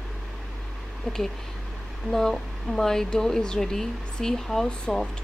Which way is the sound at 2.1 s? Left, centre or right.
Centre.